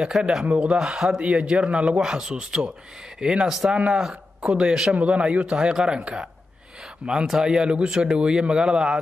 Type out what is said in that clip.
Ka dhex muuqda had iyo jeerna lagu xasuusto in astaan ku dayasho mudan ay u tahay qaranka. Maanta ayaa lagu soo dhoweeyey magaalada.